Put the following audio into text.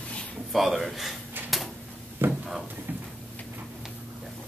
Father. Yeah.